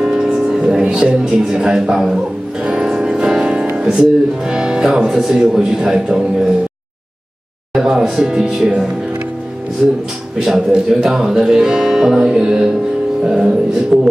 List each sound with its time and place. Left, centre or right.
0.0 s music: centre
3.7 s speech: centre
7.7 s speech: centre
9.8 s speech: right
10.4 s speech: centre